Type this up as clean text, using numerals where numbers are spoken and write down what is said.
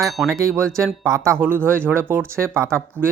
অনেকেই বলছেন পাতা হলুদ হয়ে ঝরে পড়ছে, পাতা পুড়ে।